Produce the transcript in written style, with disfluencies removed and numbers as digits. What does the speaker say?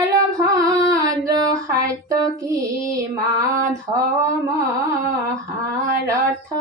Bhalabhadra Satyaki Madhav Maharath.